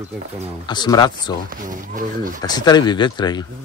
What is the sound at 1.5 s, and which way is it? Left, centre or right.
Speech, right.